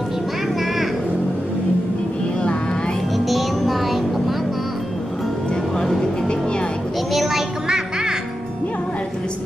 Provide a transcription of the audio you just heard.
Di mana? Dinilai. Dinilai kemana? Jangan keluar titik-titiknya, ikutin. Dinilai kemana? Ya, ada tulis.